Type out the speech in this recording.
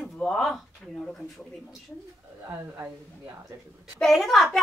वाह, you know to control the emotion. Yeah, little bit. पहले तो आप पे।